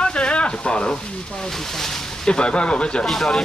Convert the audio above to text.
100咯。100块我欲食意大利。